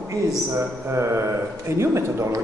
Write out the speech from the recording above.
Is a new methodology.